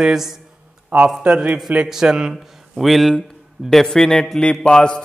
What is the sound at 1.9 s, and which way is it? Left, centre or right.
Speech, centre.